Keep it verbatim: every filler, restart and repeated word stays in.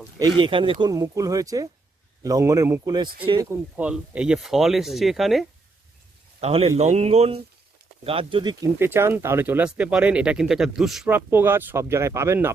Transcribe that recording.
এই যে এখানে দেখুন মুকুল হয়েছে, লঙ্ঘনের মুকুল এসছে, দেখুন ফল, এই যে ফল এসছে এখানে। তাহলে লঙ্ঘন গাছ যদি কিনতে চান তাহলে চলে আসতে পারেন। এটা কিন্তু একটা দুষ্প্রাপ্য গাছ, সব জায়গায় পাবেন না।